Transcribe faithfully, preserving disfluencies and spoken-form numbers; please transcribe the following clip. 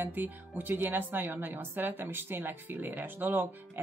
Úgyhogy én ezt nagyon-nagyon szeretem, és tényleg filléres dolog.